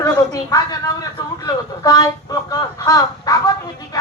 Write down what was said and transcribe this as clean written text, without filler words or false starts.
रडत होती? माझ्या नवऱ्याचं उठलं होतं. काय? डोकं. हा. दाबत होती.